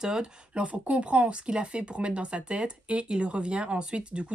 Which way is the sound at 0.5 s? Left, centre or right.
Right.